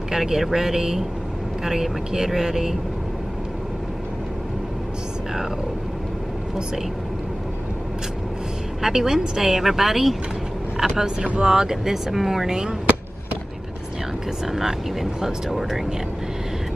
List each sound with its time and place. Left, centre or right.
0.1 s a woman's voice: centre
8.8 s a woman's voice: centre
12.4 s speech: right
14.4 s a woman's voice: centre